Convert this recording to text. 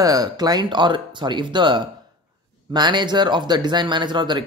Client or sorry, if the manager of the design manager or the